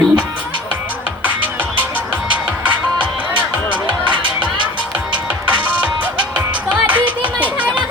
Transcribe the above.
สวัสดีปีใหม่ไทยนะ